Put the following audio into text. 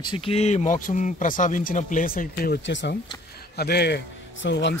పక్షికి మోక్షం ప్రసాదించిన ప్లేస్కి వచ్చేసాం. అదే సో వన్.